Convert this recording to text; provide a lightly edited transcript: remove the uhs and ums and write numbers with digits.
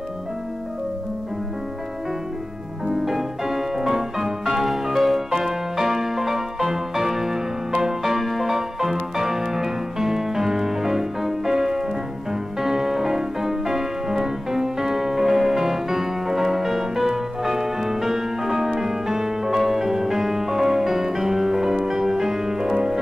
(no speech)